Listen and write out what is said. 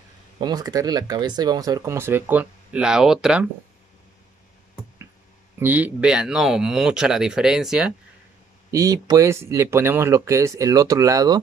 Vamos a quitarle la cabeza y vamos a ver cómo se ve con la otra. Y vean, no, mucha la diferencia. Y pues le ponemos lo que es el otro lado.